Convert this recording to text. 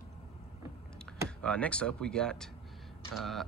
Next up, we got